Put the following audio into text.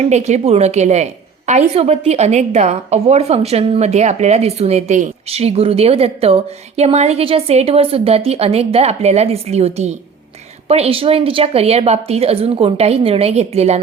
देखील पूर्ण केलंय. आईसोबत ती अनेकदा अवॉर्ड फंक्शनमध्ये आपल्याला दिसून येते. श्री गुरुदेव दत्त या मालिकेच्या सेटवर सुद्धा ती अनेकदा आपल्याला दिसली होती. पण ईश्वरीने तिच्या करिअर बाबतीत अजून कोणताही निर्णय घेतलेला.